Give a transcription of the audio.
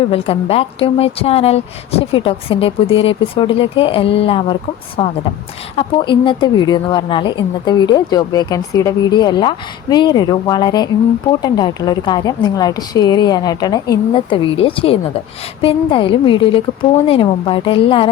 Welcome back to my channel. Shefi ടോക്സിന്റെ പുതിയൊരു എപ്പിസോഡിലേക്ക് എല്ലാവർക്കും സ്വാഗതം. അപ്പോൾ ഇന്നത്തെ വീഡിയോ എന്ന് പറഞ്ഞാൽ, ഇന്നത്തെ വീഡിയോ ജോബ് വേക്കൻസിയുടെ വീഡിയോ അല്ല, വേറൊരു വളരെ ഇമ്പോർട്ടന്റ് ആയിട്ടുള്ളൊരു കാര്യം നിങ്ങളായിട്ട് ഷെയർ ചെയ്യാനായിട്ടാണ് ഇന്നത്തെ വീഡിയോ ചെയ്യുന്നത്. അപ്പോൾ എന്തായാലും വീഡിയോയിലേക്ക് പോകുന്നതിന് മുമ്പായിട്ട് എല്ലാവരും